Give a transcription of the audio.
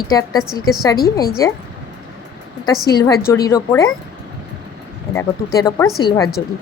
এটা একটা সিল্কের শাড়ি, এই যে একটা সিলভার জরির ওপরে, দেখো তুতের ওপরে সিলভার জরি।